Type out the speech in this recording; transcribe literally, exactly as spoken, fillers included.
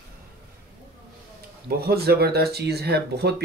बहुत ज़बरदस्त चीज़ है, बहुत।